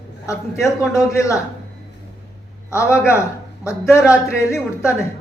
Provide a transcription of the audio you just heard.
ಆತನ ತೇಲ್ಕೊಂಡು ಹೋಗಲಿಲ್ಲ. ಆವಾಗ ಮಧ್ಯರಾತ್ರಿಯಲ್ಲಿ ಹುಡ್ತಾನೆ.